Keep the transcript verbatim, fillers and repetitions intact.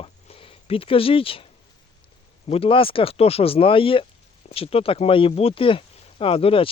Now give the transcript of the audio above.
Підкажіть, будь ласка, хто що знає, чи то так має бути. А, до речі.